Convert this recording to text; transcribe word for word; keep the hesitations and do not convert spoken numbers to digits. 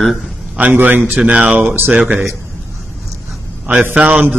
I'm going to now say, okay, I found.